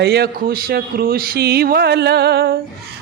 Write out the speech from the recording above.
खुश कृषीवल.